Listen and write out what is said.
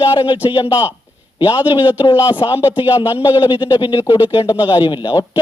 ചെയ്യണ്ട, യാതൊരു വിധത്തിലുള്ള സാമ്പത്തിക നന്മകളും ഇതിന്റെ പിന്നിൽ കൊടുക്കേണ്ടെന്ന കാര്യമില്ല. ഒറ്റ.